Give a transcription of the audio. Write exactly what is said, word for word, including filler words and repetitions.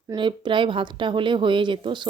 মানে প্রায় ভাতটা হলে হয়ে যেত।